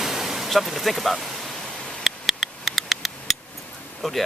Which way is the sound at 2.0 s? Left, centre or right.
Centre.